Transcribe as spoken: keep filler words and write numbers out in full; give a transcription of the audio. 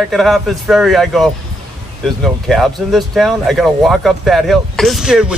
At Harper's Ferry, I go, there's no cabs in this town. I gotta walk up that hill. This kid was.